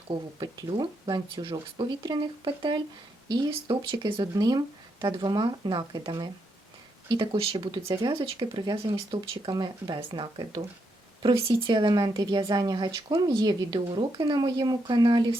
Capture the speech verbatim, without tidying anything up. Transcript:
Петлю, ланцюжок з повітряних петель і стовпчики з одним та двома накидами. І також ще будуть зав'язочки, пров'язані стовпчиками без накиду. Про всі ці елементи в'язання гачком є відеоуроки на моєму каналі.